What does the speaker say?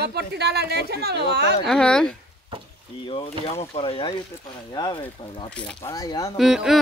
Por tirar la leche no lo haga. Ajá. Y yo, digamos, para allá y usted para allá, ve, para la tirar para allá, no.